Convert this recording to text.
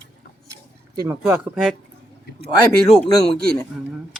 กินหมักทั่วคือเผ็ด ไอ้พี่ลูกหนึงเมื่อกี้นี่ อืม